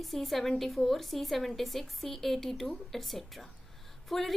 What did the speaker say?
C74, C76, C82, etc. Fullerene.